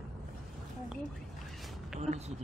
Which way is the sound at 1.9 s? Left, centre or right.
Right.